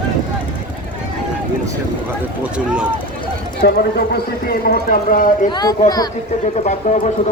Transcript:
গুলশান ঘাটে প্রচুর লোক। সম্মানিত উপস্থিতি, এই মুহূর্তে আমরা একটু কঠোর চিত্তে যেতে বাধ্য হবো। শুধু।